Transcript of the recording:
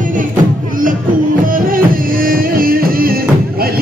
മുല്ലപ്പൂമലര്.